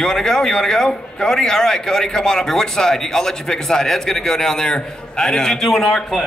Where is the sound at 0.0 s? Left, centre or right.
Centre.